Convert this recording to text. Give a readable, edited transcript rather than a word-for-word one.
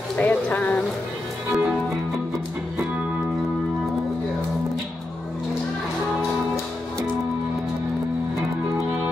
Bad time.